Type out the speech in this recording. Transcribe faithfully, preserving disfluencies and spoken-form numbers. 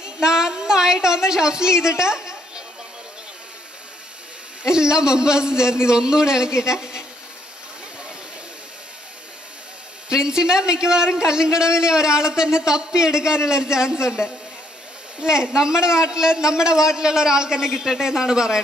നന്നായിട്ടൊന്ന് ഷഫിൾ ചെയ്തിട്ട് എല്ലാ മെമ്പേഴ്സും ചേർന്ന് ഇതൊന്നുകൂടെ ഇളക്കിയിട്ട് പ്രിൻസി മാം മിക്കവാറും കല്ലുംകടവിലെ ഒരാളെ തന്നെ തപ്പിയെടുക്കാനുള്ള ഒരു ചാൻസ് ഉണ്ട് അല്ലേ? നമ്മുടെ നാട്ടില് നമ്മുടെ വാർഡിലുള്ള ഒരാൾക്ക് തന്നെ കിട്ടട്ടെ എന്നാണ് പറയുന്നത്.